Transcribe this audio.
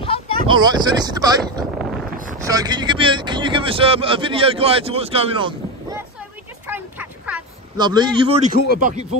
All right, so this is the bait. So can you give us a video guide to what's going on? So we're just trying to catch crabs. Lovely. You've already caught a bucket full.